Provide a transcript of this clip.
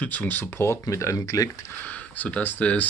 Stützungssupport mit angelegt, sodass das